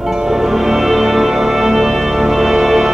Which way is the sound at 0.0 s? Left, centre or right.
Centre.